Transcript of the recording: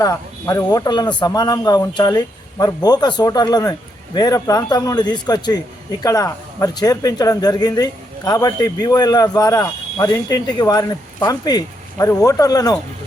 మరి ఓటర్లను సమానంగా ఉంచాలి. మరి బోకస్ ఓటర్లను వేరే ప్రాంతం నుండి తీసుకొచ్చి ఇక్కడ మరి చేర్పించడం జరిగింది. కాబట్టి బీఓఎల ద్వారా మరి ఇంటింటికి వారిని పంపి మరి ఓటర్లను.